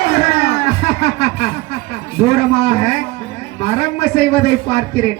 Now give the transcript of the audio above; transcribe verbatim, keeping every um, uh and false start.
தூரமாக மரம் செய்வதை பார்க்கிறேன்.